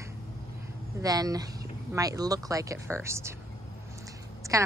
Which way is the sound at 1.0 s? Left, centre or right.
Centre.